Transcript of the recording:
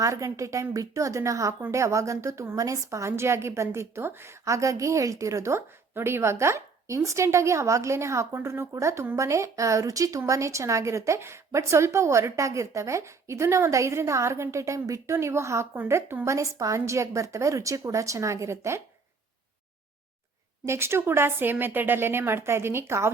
6 ಗಂಟೆ ಟೈಮ್ ಬಿಟ್ಟು ಅದನ್ನು ಹಾಕೊಂಡೆ. ಅವಾಗಂತೂ ತುಂಬಾ ಸ್ಪಾಂಜಿಯಾಗಿ ಬಂದಿತ್ತು. ಹಾಗಾಗಿ ಹೇಳ್ತಿರೋದು ನೋಡಿ. ಇವಾಗ ಇನ್ಸ್ಟೆಂಟಾಗಿ ಅವಾಗಲೇ ಹಾಕೊಂಡ್ರು ಕೂಡ ತುಂಬಾ ರುಚಿ ತುಂಬಾ ಚೆನ್ನಾಗಿರುತ್ತೆ. ಬಟ್ ಸ್ವಲ್ಪ ಒರಟಾಗಿರ್ತವೆ. ಇದನ್ನು ಒಂದು 5ರಿಂದ 6 ಗಂಟೆ ಟೈಮ್ ಬಿಟ್ಟು ನೀವು ಹಾಕ್ಕೊಂಡ್ರೆ ತುಂಬಾ ಸ್ಪಾಂಜಿಯಾಗಿ ಬರ್ತವೆ, ರುಚಿ ಕೂಡ ಚೆನ್ನಾಗಿರುತ್ತೆ. ನೆಕ್ಸ್ಟು ಕೂಡ ಸೇಮ್ ಮೆಥಡಲ್ಲೇ ಮಾಡ್ತಾ ಇದ್ದೀನಿ.